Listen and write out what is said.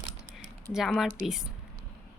জামার পিস।